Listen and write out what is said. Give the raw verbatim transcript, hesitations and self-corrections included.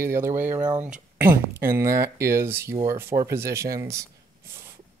The other way around, and that is your four positions